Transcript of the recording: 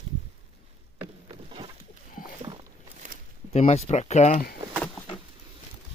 Tem mais pra cá.